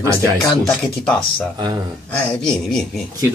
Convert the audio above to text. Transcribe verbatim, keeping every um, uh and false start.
Questa è Canta che ti passa. Ah. Eh, vieni, vieni, vieni. Chiedo.